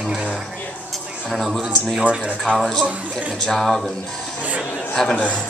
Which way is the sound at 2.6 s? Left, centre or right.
Centre.